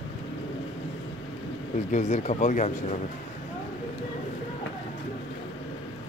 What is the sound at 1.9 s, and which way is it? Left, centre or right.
Speech, left.